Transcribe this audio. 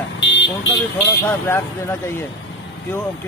उनको भी थोड़ा सा रिलैक्स देना चाहिए। क्यों?